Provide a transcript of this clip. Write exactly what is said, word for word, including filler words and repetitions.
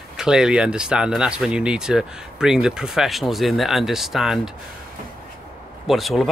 Clearly understand, and that's when you need to bring the professionals in that understand what it's all about.